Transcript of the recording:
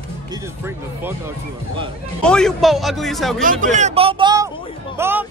He just freaked the fuck out you and left. Oh, you both ugly as hell. Get in the bed. Come here, Bobo. Bobo.